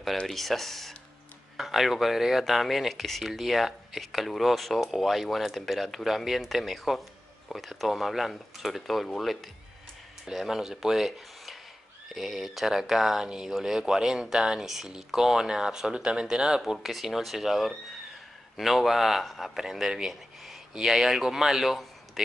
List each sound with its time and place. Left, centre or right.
0.3 s speech: centre